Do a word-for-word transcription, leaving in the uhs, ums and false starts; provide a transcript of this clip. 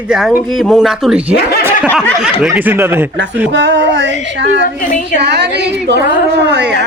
জাঙ্গি মোক না তুলিছি। রেখেছেন দাদা। নাচুন। সারি সারি।